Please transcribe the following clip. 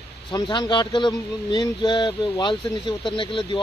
शमशान घाट के लिए मेन जो है वाल से नीचे उतरने के लिए।